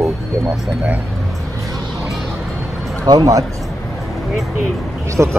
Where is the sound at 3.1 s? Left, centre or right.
Right.